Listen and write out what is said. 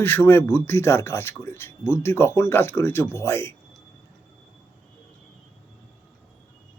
সময় বুদ্ধি তার কাজ করেছে। বুদ্ধি কখন কাজ করেছে? ভয়ে।